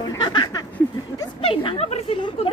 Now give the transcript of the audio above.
Spain na nga, Barcelona.